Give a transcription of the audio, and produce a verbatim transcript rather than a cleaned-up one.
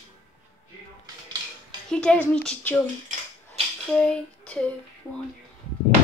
Who dares me to jump? Three, two, one.